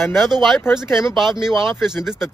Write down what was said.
Another white person came and bothered me while I'm fishing. This is the